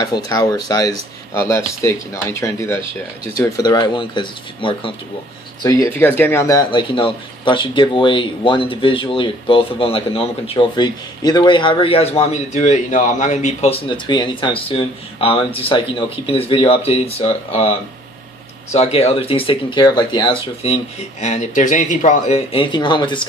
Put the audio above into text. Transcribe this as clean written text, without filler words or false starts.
Eiffel Tower sized left stick. You know, I ain't trying to do that shit. I just do it for the right one because it's more comfortable. So if you guys get me on that, like, you know, if I should give away one individually or both of them, like a normal KontrolFreek, either way, however you guys want me to do it, you know, I'm not going to be posting the tweet anytime soon. I'm just, like, you know, keeping this video updated so I get other things taken care of, like the Astro thing. And if there's anything wrong with this